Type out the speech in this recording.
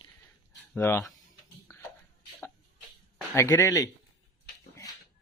જો આ ઘરેલી.